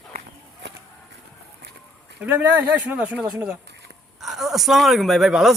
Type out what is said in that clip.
ইব্রাহিম, এই, শুনে যা, শুনে যা, শুনে যা। আসসালামু আলাইকুম ভাই, ভাই ভালো।